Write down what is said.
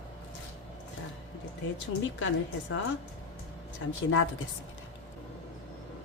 자, 이렇게 대충 밑간을 해서 잠시 놔두겠습니다.